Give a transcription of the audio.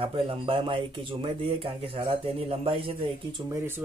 આપણે લંબાઈમાં 1 ઇંચ ઉમેરી દઈએ, કારણ કે 13.5ની લંબાઈ છે તો 1 ઇંચ ઉમેરીશું.